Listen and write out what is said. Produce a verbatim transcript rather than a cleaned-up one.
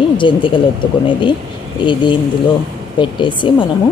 జంతికలు ఒత్తుకునేది. ఇది ఇందులో పెట్టేసి మనము.